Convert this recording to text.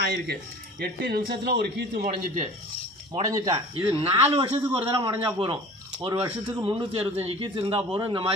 ஆயிருக்கு. 8 நிமிஷத்தில் ஒரு கீத்து முடஞ்சிட்டேன். இது 4 வருஷத்துக்கு ஒரு தடவை முடஞ்சா போகிறோம். ஒரு வருஷத்துக்கு 365 கீத்து இருந்தால் போகிறோம். இந்த மாதிரி.